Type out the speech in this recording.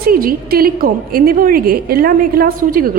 Telecom എന്നിവ ഒഴികെ എല്ലാ മേഖലാ സൂചികകളും.